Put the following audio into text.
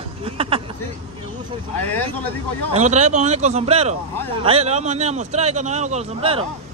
Sí, a eso le digo yo. En otra vez vamos a venir con sombrero. Ahí le vamos a venir a mostrar cuando vemos con el sombrero.